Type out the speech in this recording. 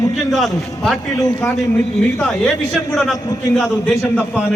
ముఖ్యం కాదు, పార్టీలు కానీ మిగతా ఏ విషయం కూడా నాకు ముఖ్యం కాదు, దేశం తప్ప.